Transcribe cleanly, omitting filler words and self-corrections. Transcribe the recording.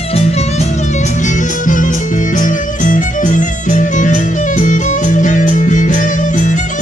(no speech)